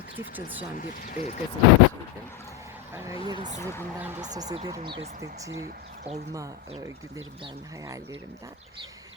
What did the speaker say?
Aktif çalışan bir gazeteciydim. Yarın size bundan da söz ederim, gazeteci olma günlerimden, hayallerimden.